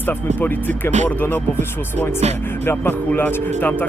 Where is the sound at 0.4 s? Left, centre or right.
Left.